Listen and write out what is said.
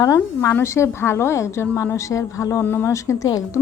কারণ মানুষের ভালো, একজন মানুষের ভালো অন্য মানুষ কিন্তু একদম।